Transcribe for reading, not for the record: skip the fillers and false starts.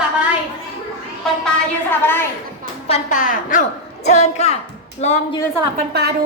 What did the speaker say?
ลับอะไร ฟันปลายืนสลับอะไร ฟันปลาอ้าวเชิญค่ะ ลองยืนสลับฟันปลาดู